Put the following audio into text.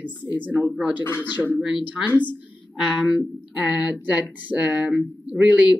It's an old project that was shown many times that really